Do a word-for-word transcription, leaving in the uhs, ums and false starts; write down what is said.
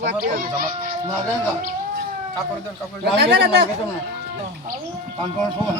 না। কাপড় দেন, কাপড়। পান।